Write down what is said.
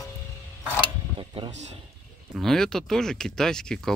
Так, раз. Но это тоже китайский.